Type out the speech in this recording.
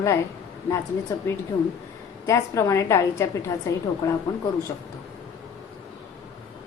आहे नाचणीचं पीठ घेऊन त्याचप्रमाणे डाळीच्या पिठाचाही ढोकळा आपण करू शकतो.